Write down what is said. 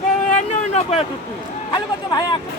এমনি ওই 90 ছুটি খালি করছে ভাই।